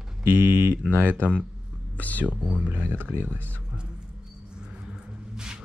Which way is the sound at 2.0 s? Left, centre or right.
Left.